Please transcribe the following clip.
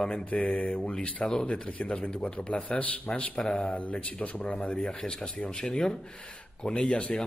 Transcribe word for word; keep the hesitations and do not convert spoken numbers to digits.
Nuevamente un listado de trescientas veinticuatro plazas más para el exitoso programa de viajes Castellón Senior. Con ellas llegamos.